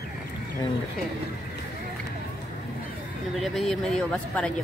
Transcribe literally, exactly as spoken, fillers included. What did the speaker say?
Venga. Sí. Debería pedir medio vaso para llevar.